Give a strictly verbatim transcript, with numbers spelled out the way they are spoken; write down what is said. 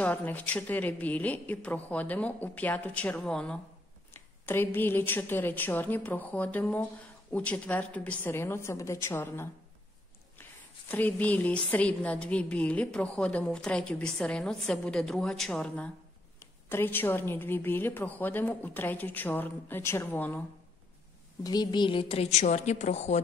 Чорних, чотири білі і проходимо у п'яту червону. Три білі, чотири чорні, проходимо у четверту бісерину, це буде чорна. Три білі, срібна, дві білі, проходимо в третю бісерину, це буде друга чорна. Три чорні, дві білі, проходимо у третю чор... червону. Дві білі, три чорні, проходимо.